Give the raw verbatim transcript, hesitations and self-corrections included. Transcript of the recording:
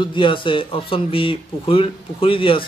দিয়া আছে, option B পুখুৰী পুখুৰী দিয়া আছে।